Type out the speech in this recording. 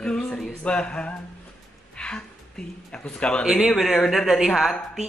Serius. Hati. Aku suka banget. Ini benar-benar dari hati.